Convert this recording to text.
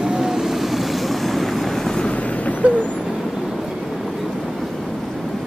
(no speech)